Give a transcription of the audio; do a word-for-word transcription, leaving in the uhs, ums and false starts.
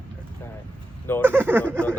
ใช่โดนโดนโดน